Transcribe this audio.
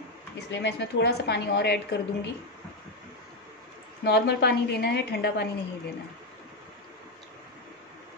इसलिए मैं इसमें थोड़ा सा पानी और ऐड कर दूंगी। नॉर्मल पानी लेना है, ठंडा पानी नहीं लेना है।